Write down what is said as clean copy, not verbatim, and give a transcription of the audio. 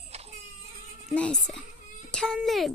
Neyse. Kendileri.